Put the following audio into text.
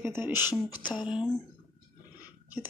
Qədər işimi qurtarım.